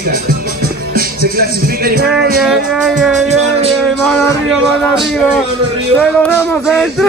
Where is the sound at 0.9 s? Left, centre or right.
Right.